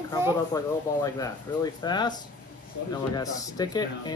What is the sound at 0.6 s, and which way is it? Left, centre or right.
Speech, centre.